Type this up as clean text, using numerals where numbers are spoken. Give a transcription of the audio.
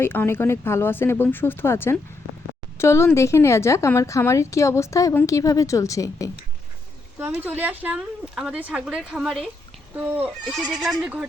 অনেক অনেক ভালো আছেন এবং সুস্থ আছেন। চলুন দেখে নেওয়া যাক আমার খামারের কি অবস্থা এবং কিভাবে চলছে। তো আমি চলে আসলাম আমাদের ছাগলের খামারে। তো এসে দেখলাম যে ঘর।